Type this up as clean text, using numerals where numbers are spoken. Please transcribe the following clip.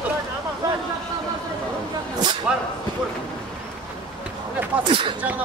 Бар. Пас.